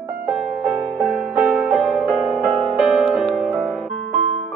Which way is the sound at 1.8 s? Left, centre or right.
Centre.